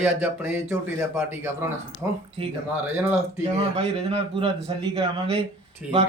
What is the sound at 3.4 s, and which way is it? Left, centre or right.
Speech, right.